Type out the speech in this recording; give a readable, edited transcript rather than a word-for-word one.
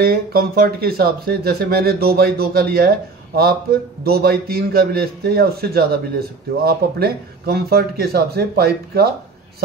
Comfort के हिसाब से, जैसे मैंने 2x2 का लिया है, आप 2x3 का भी ले सकते हो या उससे ज़्यादा भी ले सकते हो। आप अपने कंफर्ट के हिसाब से पाइप का।